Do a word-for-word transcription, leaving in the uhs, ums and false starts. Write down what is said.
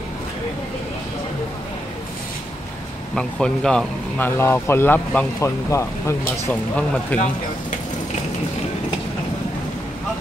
บางคนก็มารอคนรับบางคนก็เพิ่งมาส่งเพิ่งมาถึง